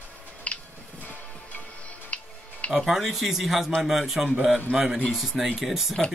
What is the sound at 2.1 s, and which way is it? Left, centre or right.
Music, left.